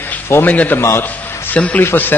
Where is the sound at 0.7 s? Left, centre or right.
Left.